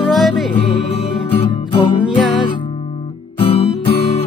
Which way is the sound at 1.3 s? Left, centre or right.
Centre.